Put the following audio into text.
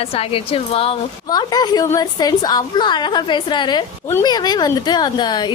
ஆகிடுச்சு. Wow, what a humour sense! அவ்வளோ அழகா பேசுறாரு. உண்மையாவே வந்துட்டு அந்த.